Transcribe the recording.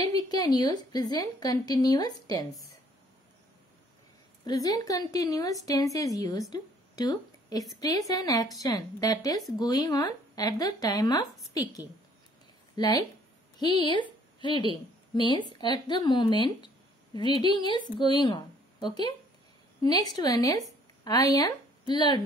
We can use present continuous tense. Present continuous tense is used to express an action that is going on at the time of speaking. Like he is reading means at the moment reading is going on. Okay. Next one is I am learning.